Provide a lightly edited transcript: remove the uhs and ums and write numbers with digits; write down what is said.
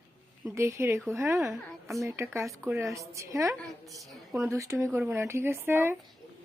দেখে রেখো, হ্যাঁ? আমি একটা কাজ করে আসছি, হ্যাঁ? কোনো দুষ্টুমি করবো না, ঠিক আছে?